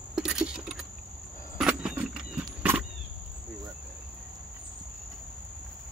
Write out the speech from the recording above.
Be right back.